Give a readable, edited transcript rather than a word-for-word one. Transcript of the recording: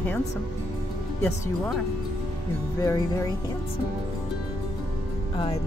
Handsome. Yes, you are. You're very, very handsome. I